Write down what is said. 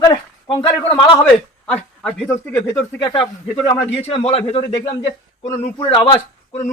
কঙ্কালের কোনো মালা হবে। আর আর ভেতর থেকে একটা, ভেতরে আমরা গিয়েছিলাম বলা, ভেতরে দেখলাম যে কোনো নুপুরের আওয়াজ, কোনো।